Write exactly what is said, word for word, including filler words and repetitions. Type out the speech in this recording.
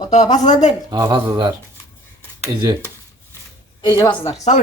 কত? পাঁচ হাজার দেন। হ্যাঁ, পাঁচ হাজার। এই যে। এই যে পাঁচ হাজার চালু।